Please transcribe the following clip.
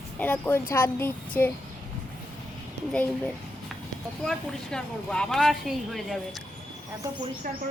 এরা করে ঝাড় দিচ্ছে, দেখবে। কত আর পরিষ্কার করবো, আবার সেই হয়ে যাবে। এত পরিষ্কার করে।